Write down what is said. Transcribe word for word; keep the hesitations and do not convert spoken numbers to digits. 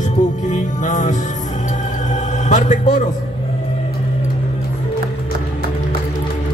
Spółki nasz Bartek Boros.